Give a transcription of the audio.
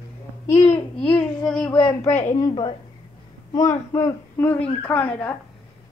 Usually we're in Britain, but we're moving to Canada.